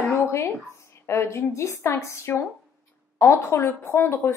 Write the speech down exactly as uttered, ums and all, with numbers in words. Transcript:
L'orée euh, d'une distinction entre le prendre